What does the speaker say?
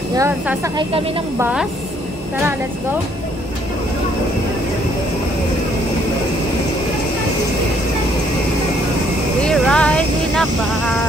Yan, sasakay kami ng bus. Tara, let's go. We ride in a bus.